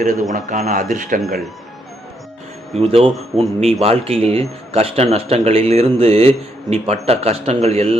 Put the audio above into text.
உனக்கான அதிர்ஷ்டங்கள். இதோ நீ வாழ்க்கையில் கஷ்ட நஷ்டங்களிலிருந்து நீ பட்ட கஷ்டங்கள்.